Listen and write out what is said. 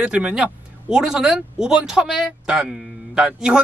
예를 들면요, 오른손은 5번 처음에 단단 이거.